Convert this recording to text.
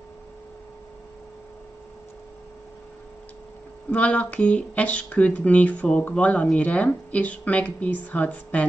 Valaki esküdni fog valamire, és megbízhatsz benne.